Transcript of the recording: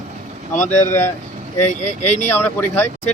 আমাদের এই নিয়ে আমরা করে খাই।